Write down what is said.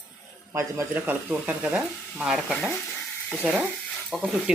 మధ్య మధ్యలో కలుపుతూ ఉంటాను కదా మాడకుండా. చూసారా, ఒక 50.